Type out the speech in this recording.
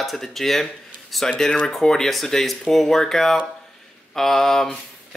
To the gym, so I didn't record yesterday's pool workout.